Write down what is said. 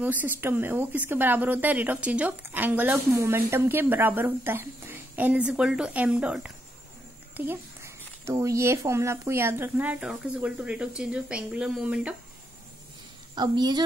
वो सिस्टम में, वो किसके बराबर होता है? Rate of change of angular momentum के बराबर होता है। N is equal to m dot, ठीक है। तो ये फॉर्मूला आपको याद रखना है, torque is equal to rate of change of angular momentum। अब ये जो